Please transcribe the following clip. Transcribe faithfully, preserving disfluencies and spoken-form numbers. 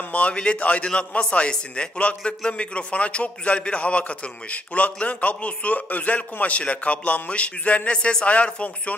Mavi led aydınlatma sayesinde kulaklıklı mikrofona çok güzel bir hava katılmış. Kulaklığın kablosu özel kumaş ile kaplanmış. Üzerine ses ayar fonksiyonu.